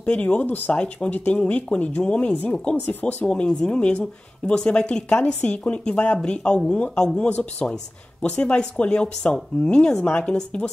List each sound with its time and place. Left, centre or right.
0.0 s speech: left
2.9 s speech: left
3.3 s speech: centre